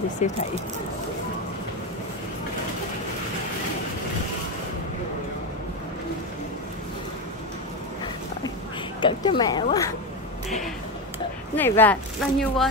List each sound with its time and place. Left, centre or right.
0.2 s speech: left
9.0 s speech: centre
11.5 s speech: centre